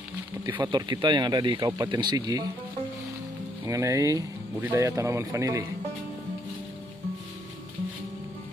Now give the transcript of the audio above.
Motivator kita yang ada di Kabupaten Sigi mengenai budidaya tanaman vanili.